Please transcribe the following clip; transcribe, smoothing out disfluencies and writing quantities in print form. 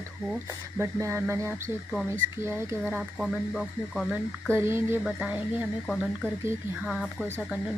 हो, बट मैंने आपसे एक प्रॉमिस किया है कि अगर आप कमेंट बॉक्स में कमेंट करेंगे, बताएंगे हमें कमेंट करके कि हाँ आपको ऐसा कंटेंट।